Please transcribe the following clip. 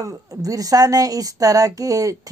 बिरसा ने इस तरह के।